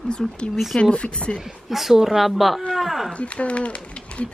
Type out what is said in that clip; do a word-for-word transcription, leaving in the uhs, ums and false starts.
It's okay. We can So- fix it. It's so rabak. Kita.